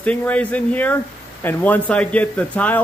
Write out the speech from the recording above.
Stingrays in here, and once I get the tile